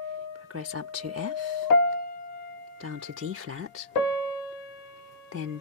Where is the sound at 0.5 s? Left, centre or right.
Right.